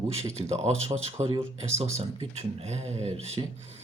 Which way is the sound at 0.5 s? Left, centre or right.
Right.